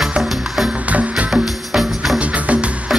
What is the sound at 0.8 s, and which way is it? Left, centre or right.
Music, right.